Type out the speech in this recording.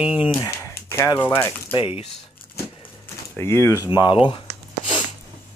Cadillac base, a used model.